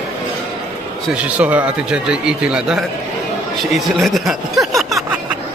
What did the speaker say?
Since she saw her Ate JJ eating like that, she eats it like that.